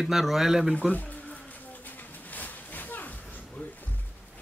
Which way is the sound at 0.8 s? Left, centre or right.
Left.